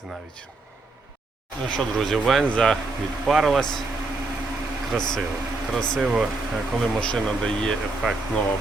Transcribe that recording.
Навіть. Ну що, друзі, Венза відпарилась. Красиво. Красиво, коли машина дає ефект нового.